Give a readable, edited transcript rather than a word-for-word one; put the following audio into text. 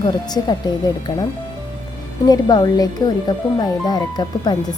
കുറച്ച് കട്ട് ചെയ്തെടുക്കണം. ഇനി ഒരു ബൗളിലേക്ക് 1 കപ്പ് മൈദ, 1/2 കപ്പ് പഞ്ചസാര.